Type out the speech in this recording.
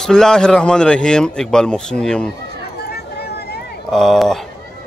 بسم الله الرحمن الرحیم۔ اقبال محسن یم۔